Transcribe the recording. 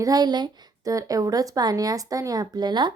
राहिलं आहे. तर एवढंच पाणी असताना आपल्याला.